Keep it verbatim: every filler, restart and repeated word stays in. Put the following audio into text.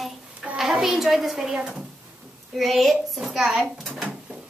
I hope you enjoyed this video. Rate it, subscribe.